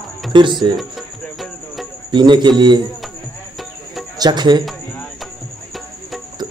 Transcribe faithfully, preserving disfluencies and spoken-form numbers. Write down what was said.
फिर से पीने के लिए चखे। तो।